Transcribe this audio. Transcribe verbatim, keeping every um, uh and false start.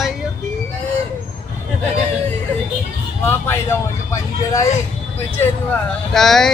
Mà quay đâu rồi, quay đi về đây, quay trên mà. Đây.